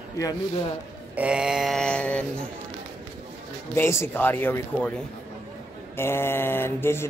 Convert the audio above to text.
Yeah, I knew that. And basic audio recording and digital.